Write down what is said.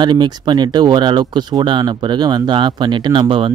மாதிரி மிக்ஸ் பண்ணிவிட்டு ஓரளவுக்கு சூடான பிறகு வந்து ஆஃப் பண்ணிவிட்டு நம்ம வந்து.